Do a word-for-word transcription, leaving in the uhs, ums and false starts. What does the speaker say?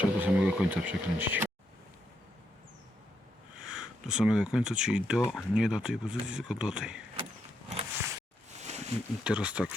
Trzeba do samego końca przekręcić. Do samego końca, czyli do, nie do tej pozycji, tylko do tej. I, i teraz tak.